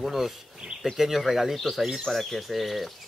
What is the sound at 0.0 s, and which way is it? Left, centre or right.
Speech, centre.